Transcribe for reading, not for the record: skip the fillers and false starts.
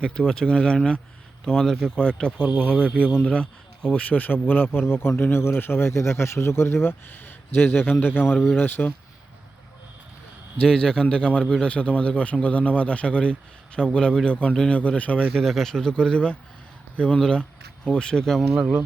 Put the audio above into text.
দেখতে পাচ্ছ কিনা জানি না। তোমাদেরকে কয়েকটা পর্ব হবে প্রিয় বন্ধুরা, অবশ্যই সবগুলো পর্ব কন্টিনিউ করে সবাইকে দেখার সুযোগ করে দিবা। যে যেখান থেকে আমার ভিডিও আসো, যে যেখান থেকে আমার ভিডিও আসো, তোমাদেরকে অসংখ্য ধন্যবাদ। আশা করি সবগুলো ভিডিও কন্টিনিউ করে সবাইকে দেখার সুযোগ করে দিবা। প্রিয় বন্ধুরা, অবশ্যই কেমন লাগলো?